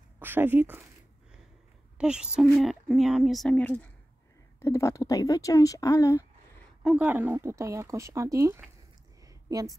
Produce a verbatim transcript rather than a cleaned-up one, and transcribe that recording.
Krzewik. Też w sumie miałam je zamiar te dwa tutaj wyciąć, ale ogarnął tutaj jakoś Adi, więc